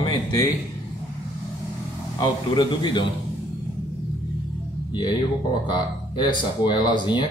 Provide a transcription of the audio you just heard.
Aumentei a altura do guidão. E aí eu vou colocar essa arruelazinha.